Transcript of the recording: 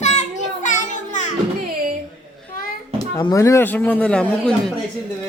അമ്മന് വിഷമമൊന്നുമില്ല, അമ്മ കുഞ്ഞ്.